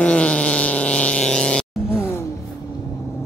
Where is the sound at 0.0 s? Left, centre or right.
Centre.